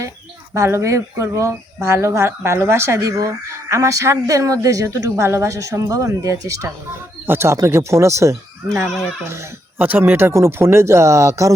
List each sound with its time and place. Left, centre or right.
0.5 s speech: right
8.9 s speech: centre
9.7 s speech: right